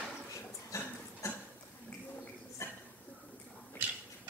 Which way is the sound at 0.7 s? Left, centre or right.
Left.